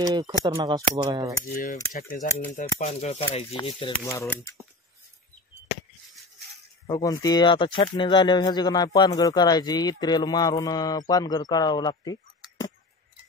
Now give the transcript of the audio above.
खतरनाक असतो बघा ह्याला. छाटणी झाल्यानंतर पानगळ करायची इतर मारून. हो, कोणती आता छाटणी झाल्यावर ह्याची का नाही पानगळ करायची, इत्रेल मारून पानगळ करावं लागते.